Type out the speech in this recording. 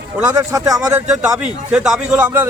ওনাদের সাথে আমাদের যে দাবি, সেই দাবিগুলো আমরা।